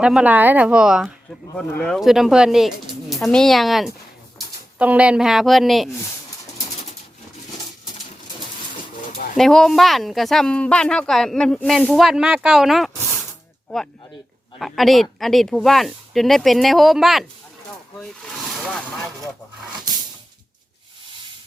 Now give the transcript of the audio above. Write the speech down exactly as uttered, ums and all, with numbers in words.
ธรรมดาได้แต่พอ ชุดเพิ่นแล้ว สุดอำเภออีกถ้ามีอย่างอัน ต้องแล่นไปหาเพื่อนนี่ ในโฮมบ้านก็ซ้ำบ้านเฮาก็แม่นแม่นผู้บ้านมาเก่าเนาะ ว่า อดีตอดีตผู้บ้าน จนได้เป็นในโฮมบ้าน เจ้าเคยเป็นชาวบ้านมาอยู่บ่?